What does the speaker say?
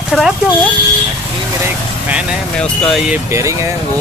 खराब क्या हुआ? एक्चुअली मेरा एक फ़ैन है, मैं उसका ये बेयरिंग है वो।